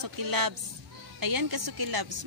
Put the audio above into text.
Kasuki Labs. Ayan, Kasuki Labs.